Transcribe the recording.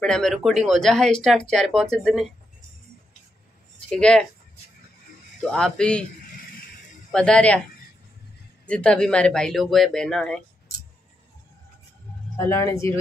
अपने में रिकॉर्डिंग हो जा है स्टार्ट 4-5 दिन, ठीक है। तो आप भी पधारिया, जितना भी म्हारे भाई लोग है, बहना है। फलाने जी।